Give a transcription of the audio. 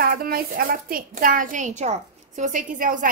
Mas ela tem, tá, gente, ó. Se você quiser usar